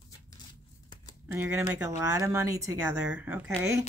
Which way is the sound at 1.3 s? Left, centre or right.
Centre.